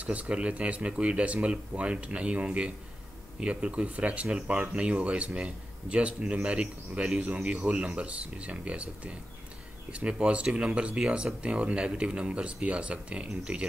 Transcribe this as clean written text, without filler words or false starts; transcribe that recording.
Discuss कर लेते हैं। इसमें कोई डेसिमल पॉइंट नहीं होंगे या फिर कोई फ्रैक्शनल पार्ट नहीं होगा इसमें, just numeric values होंगी, होल नंबर्स जिसे हम कह सकते हैं। इसमें पॉजिटिव नंबर्स भी आ सकते हैं और नेगेटिव नंबर्स भी आ सकते हैं इंटीजर।